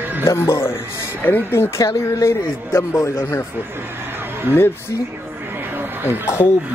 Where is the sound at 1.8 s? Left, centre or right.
Left.